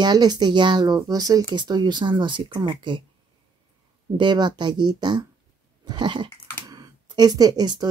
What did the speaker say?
Este ya es el que estoy usando así como que de batallita. Este estoy.